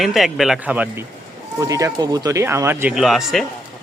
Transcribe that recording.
কিন্তু একবেলা খাবার দিই প্রতিটা কবুতরই আমার যেগুলো আছে।